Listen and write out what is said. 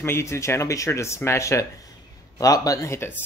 My YouTube channel, be sure to smash that like button, hit that